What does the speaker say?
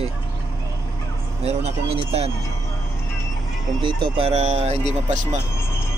Meron akong initan. Kumpleto para hindi mapasma.